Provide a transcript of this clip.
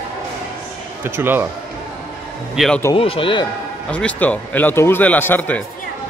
Qué chulada. Y el autobús, oye, ¿has visto? El autobús de Lasarte.